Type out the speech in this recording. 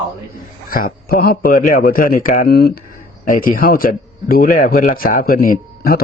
เลย ครับ พอเฮาเปิดแล้ว บัดเทื่อนี่การ ไอ้ที่เฮาจะดูแลเพิ่นรักษาเพิ่นนี่ เฮาต